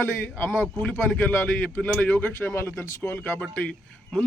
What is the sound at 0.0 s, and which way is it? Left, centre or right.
A man's voice, left.